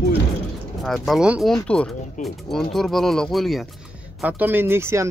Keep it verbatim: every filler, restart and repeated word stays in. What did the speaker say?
Qo'yilgan. Ha, balon o'n to'rt. o'n to'rt. o'n to'rt balonlar qo'yilgan. Hatto men Nexia'ni.